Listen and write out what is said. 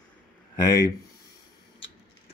Hej.